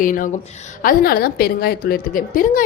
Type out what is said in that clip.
Gain ஆகும். அதனால தான் பெருங்காயத்தூள் எடுத்துக்கேன். பெருங்காய.